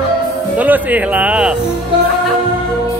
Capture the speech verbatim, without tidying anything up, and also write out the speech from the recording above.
Tulus ikhlas.